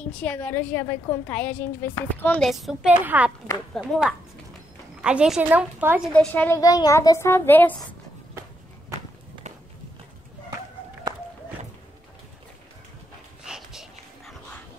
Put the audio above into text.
Gente, agora já vai contar e a gente vai se esconder super rápido. Vamos lá. A gente não pode deixar ele ganhar dessa vez. Gente, vamos lá.